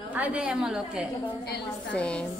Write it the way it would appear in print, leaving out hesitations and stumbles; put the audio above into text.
Ai, dehan ema loke. Sin.